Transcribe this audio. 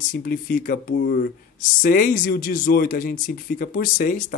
Simplifica por 6 e o 18 a gente simplifica por 6, tá?